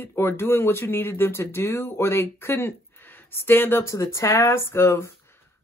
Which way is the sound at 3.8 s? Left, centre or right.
Left.